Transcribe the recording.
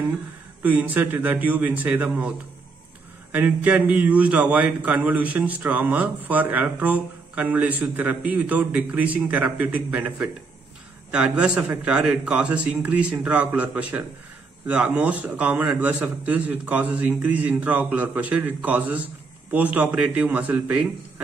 To insert the tube inside the mouth. And it can be used to avoid convolution trauma for electroconvulsive therapy without decreasing therapeutic benefit. The adverse effect are it causes increased intraocular pressure. The most common adverse effect is it causes increased intraocular pressure. It causes post-operative muscle pain.